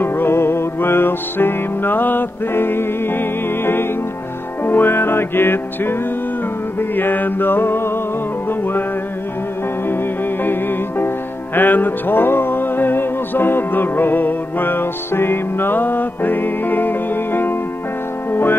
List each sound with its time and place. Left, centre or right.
0.0 s music: left
6.8 s mantra: left
10.4 s music: left